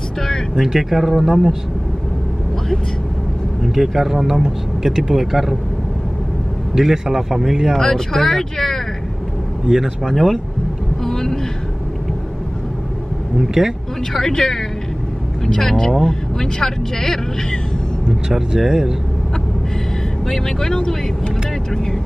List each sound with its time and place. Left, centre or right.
0.6 s speech: centre
3.7 s a man's voice: centre
6.7 s a man's voice: centre
7.7 s speech: centre
9.7 s a man's voice: centre
10.0 s speech: centre
11.1 s vehicle: centre
13.4 s a man's voice: centre
14.2 s speech: left
18.6 s a man's voice: centre
20.2 s speech: centre